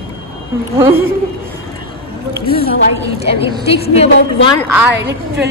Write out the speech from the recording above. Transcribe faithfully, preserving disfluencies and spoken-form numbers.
This is how I eat, and it takes me about one hour literally.